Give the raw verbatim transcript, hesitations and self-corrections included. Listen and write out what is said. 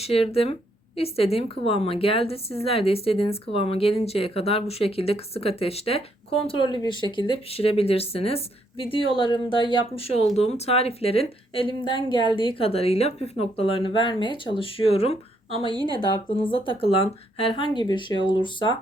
Pişirdim. İstediğim kıvama geldi. Sizler de istediğiniz kıvama gelinceye kadar bu şekilde kısık ateşte kontrollü bir şekilde pişirebilirsiniz. Videolarımda yapmış olduğum tariflerin elimden geldiği kadarıyla püf noktalarını vermeye çalışıyorum. Ama yine de aklınıza takılan herhangi bir şey olursa